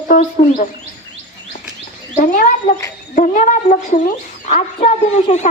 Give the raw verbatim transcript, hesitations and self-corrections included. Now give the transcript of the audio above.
तो सुंदर. धन्यवाद लक्ष धन्यवाद लक्ष्मी. आजच्या दिनविशेष.